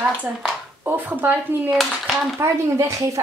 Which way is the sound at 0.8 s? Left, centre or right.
Right.